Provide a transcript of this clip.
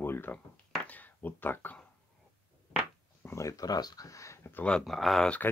Вольта. Вот так. Ну, это раз. Это ладно. А с